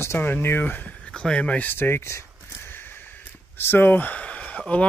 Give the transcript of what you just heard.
Just on a new claim I staked. So along